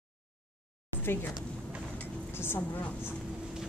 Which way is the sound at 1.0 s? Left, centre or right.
Left.